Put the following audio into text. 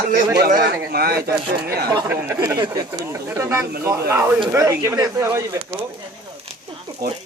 เนี่ยมาไอ้ตรงช่วงเนี้ยช่วงที่จะขึ้นสูงๆขึ้นมาเรื่อยๆยิ่ง กด